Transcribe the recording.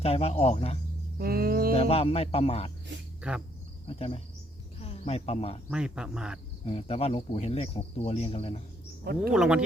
ใจว่าออกนะ แต่ว่าไม่ประมาท ครับ เข้าใจไหม ค่ะ ไม่ประมาท ไม่ประมาท เออแต่ว่าหลวงปู่เห็นเลขหกตัวเรียงกันเลยนะ โอ้รางวัลที่